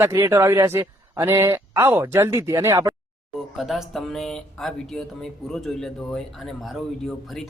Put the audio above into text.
Creator આવી રહ્યા છે અને આવો જલ્દીથી અને આપણે તો કદાચ તમને આ વિડીયો તમે પૂરો જોઈ લીધો હોય અને મારો વિડીયો ફરી.